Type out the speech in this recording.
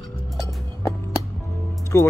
It's cool.